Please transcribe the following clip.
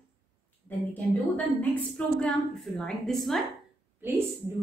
Then we can do the next program. If you like this one, please do.